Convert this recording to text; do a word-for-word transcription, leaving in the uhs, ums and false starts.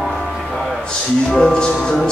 是。